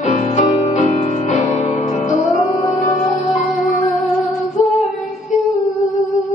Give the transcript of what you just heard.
Over you.